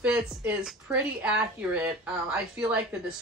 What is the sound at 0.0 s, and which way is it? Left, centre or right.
A woman's voice, centre.